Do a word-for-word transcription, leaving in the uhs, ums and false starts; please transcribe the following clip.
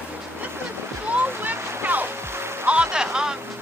This is full whipped kelp. All the um.